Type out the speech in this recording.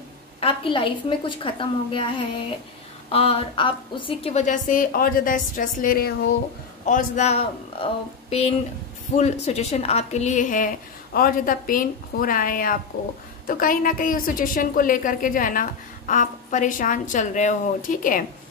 आपकी लाइफ में कुछ ख़त्म हो गया है और आप उसी की वजह से और ज़्यादा स्ट्रेस ले रहे हो और ज़्यादा पेनफुल सिचुएशन आपके लिए है और ज़्यादा पेन हो रहा है आपको, तो कहीं ना कहीं उस सिचुएशन को लेकर के जो है ना आप परेशान चल रहे हो, ठीक है।